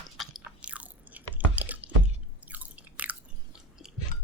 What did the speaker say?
(no speech)